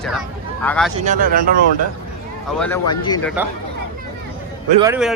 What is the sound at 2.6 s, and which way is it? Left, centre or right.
Speech, centre.